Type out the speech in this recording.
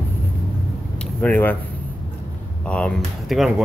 But anyway, I think I'm going.